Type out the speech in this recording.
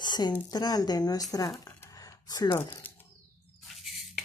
Central de nuestra flor.